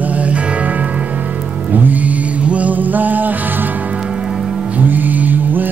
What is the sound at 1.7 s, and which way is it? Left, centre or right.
Vehicle, right.